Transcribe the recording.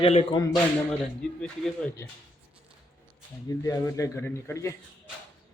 એટલે કોમ બંધ. અમે રંજીત પછી કે છે, રંજીત આવે એટલે ઘરે નીકળીએ.